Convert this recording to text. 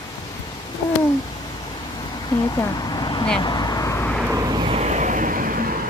นี่จ้ะ เนี่ย